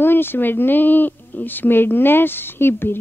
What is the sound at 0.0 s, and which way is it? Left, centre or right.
A woman's voice, left.